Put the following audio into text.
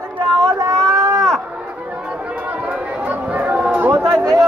交代せよ。